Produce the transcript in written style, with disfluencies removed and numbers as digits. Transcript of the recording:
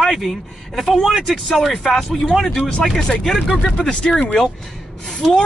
Driving, and if I wanted to accelerate fast, what you want to do is, like I said, get a good grip of the steering wheel, floor.